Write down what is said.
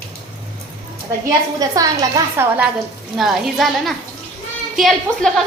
आता गॅस उद्या चांगला घासावा लागल. हे झालं ना, तेल पुसलं का?